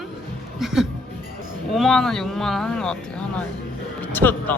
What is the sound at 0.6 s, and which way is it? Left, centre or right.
Speech, centre.